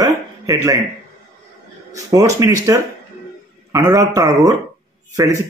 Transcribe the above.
Headline: Sports Minister Anurag Thakur.